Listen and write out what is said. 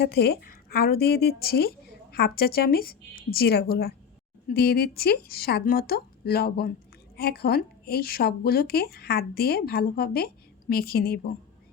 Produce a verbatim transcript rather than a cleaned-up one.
সাথে আরও দিয়ে দিচ্ছি হাফ চা চামচ জিরা গুঁড়া, দিয়ে দিচ্ছি স্বাদ মতো লবণ। এখন এই সবগুলোকে হাত দিয়ে ভালোভাবে মেখে নেব।